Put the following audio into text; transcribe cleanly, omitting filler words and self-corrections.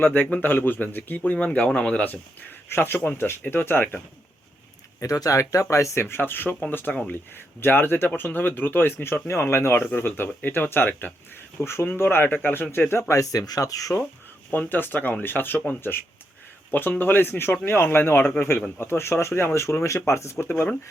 দেখবেন, তাহলে বুঝবেন যে কি পরিমাণ গাউন আমাদের আছে। 750। এটা হচ্ছে আরেকটা, এটা হচ্ছে আরেকটা, প্রাইস সেম 750 টাকা অনলি। যার যেটা পছন্দ হবে দ্রুত স্ক্রিনশট নিয়ে অনলাইনে অর্ডার করে ফেলতে হবে। এটা হচ্ছে আরেকটা খুব সুন্দর আরেকটা কালেকশন হচ্ছে এটা, প্রাইস সেম 750 টাকা অনলি, 750। পছন্দ হলে স্ক্রিনশট নিয়ে অনলাইনে অর্ডার করে ফেলবেন অথবা সরাসরি আমাদের শোরুমে এসে পারচেস করতে পারবেন।